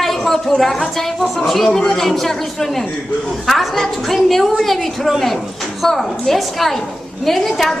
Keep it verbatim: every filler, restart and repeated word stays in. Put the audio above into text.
იყო თუ რაღაცა იყო, ხო შეიძლება და იმ სახლის რომ ახლა თქვენ მეუბნებით რომ ხო, ეს კაი, მერე.